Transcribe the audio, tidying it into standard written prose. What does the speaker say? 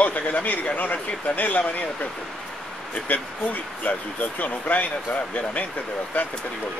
Cosa che l'America non accetta nella maniera più assoluta e per cui la situazione ucraina sarà veramente devastante e pericolosa.